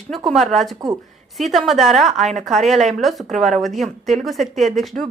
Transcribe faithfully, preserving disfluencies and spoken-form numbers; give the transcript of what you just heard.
విష్ణుకుమార్ రాజుకు సీతమ్మధార ఆయన కార్యాలయంలో శుక్రవారం ఉదయం తెలుగు శక్తి అధ్యక్షుడు.